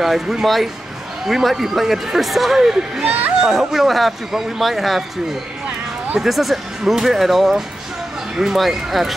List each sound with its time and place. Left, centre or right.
0.0 s a man's voice: centre
6.2 s a man's voice: centre